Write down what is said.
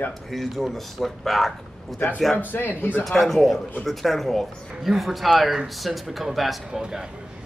He's doing the slick back. With That's what I'm saying. He's a hockey coach. With the 10 hold. You've retired since become a basketball guy.